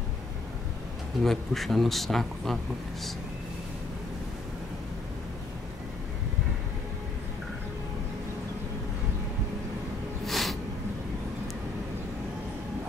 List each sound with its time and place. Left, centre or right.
1.2 s speech: centre
10.2 s snort: centre